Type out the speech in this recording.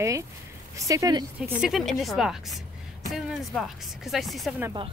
Stick them in this box. Stick them in this box, because I see stuff in that box.